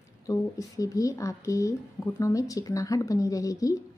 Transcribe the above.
तो इससे भी आपके घुटनों में चिकनाहट बनी रहेगी।